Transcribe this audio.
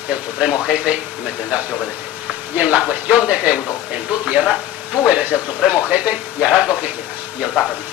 El supremo jefe y me tendrás que obedecer. Y en la cuestión de feudo en tu tierra, tú eres el supremo jefe y harás lo que quieras. Y el Papa dice,